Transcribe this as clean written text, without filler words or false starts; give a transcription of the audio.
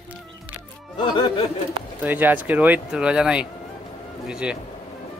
তো এই যে আজকে রোহিত রোজা নাই, এই যে।